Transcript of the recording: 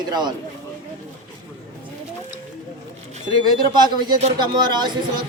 రావాలి. శ్రీ వెదురుపాక విజయదుర్గ అమ్మవారి ఆశీస్సులతో.